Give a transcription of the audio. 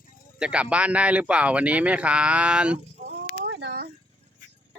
จะกลับบ้านได้หรือเปล่าวันนี้แม่คาน โอ้ยเนาะ